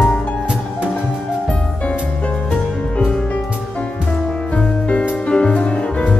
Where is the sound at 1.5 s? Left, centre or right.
Left.